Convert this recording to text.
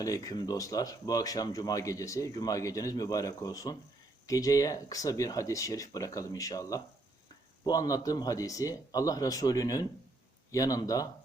Aleyküm dostlar. Bu akşam Cuma gecesi. Cuma geceniz mübarek olsun. Geceye kısa bir hadis-i şerif bırakalım inşallah. Bu anlattığım hadisi Allah Resulü'nün yanında